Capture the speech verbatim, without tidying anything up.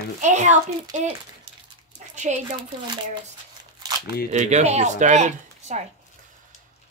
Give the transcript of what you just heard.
It helped. It. Trey, don't feel embarrassed. There you go. You're started. Sorry.